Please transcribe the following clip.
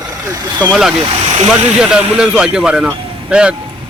সময় লাগে, ইমার্জেন্সি একটা অ্যাম্বুলেন্সও আইতে পারে না।